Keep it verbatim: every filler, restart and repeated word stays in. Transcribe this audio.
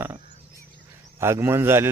आगमन झालेलं.